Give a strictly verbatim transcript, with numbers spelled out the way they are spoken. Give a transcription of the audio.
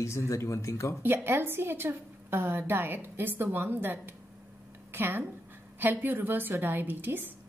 Reasons that you want to think of? Yeah, L C H F uh, diet is the one that can help you reverse your diabetes.